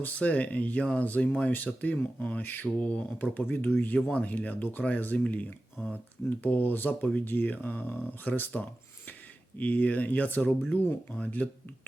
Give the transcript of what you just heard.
Все, я займаюся тим, що проповідую Євангелія до края землі по заповіді Христа. І я це роблю для